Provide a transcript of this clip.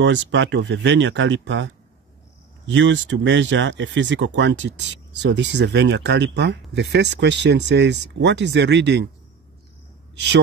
Part of a vernier caliper used to measure a physical quantity. So this is a vernier caliper. The first question says, what is the reading shown?